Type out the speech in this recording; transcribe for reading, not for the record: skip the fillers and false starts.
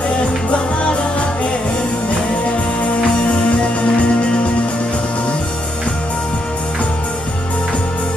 笑えるね。